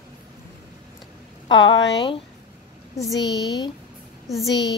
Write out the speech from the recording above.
I, Z, Z.